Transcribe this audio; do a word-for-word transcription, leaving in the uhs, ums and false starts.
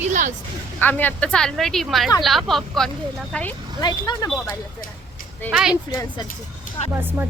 आम्ही आता चाललोय डीमार्टला पॉपकॉर्न घ्यायला. काही लाईट लाव ना मोबाईलला जरा. इन्फ्लुएन्सरची. बसमध्ये.